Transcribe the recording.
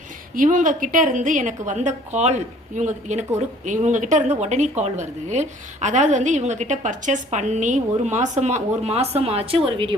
இவங்க கிட்ட இருந்து எனக்கு வந்த கால், இவங்க கிட்ட இருந்து உடனே கால் வருது. அதாவது வந்து இவங்க கிட்ட பர்ச்சேஸ் பண்ணி ஒரு மாதம் ஆச்சு ஒரு வீடியோ.